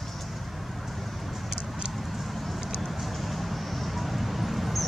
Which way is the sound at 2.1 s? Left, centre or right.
Centre.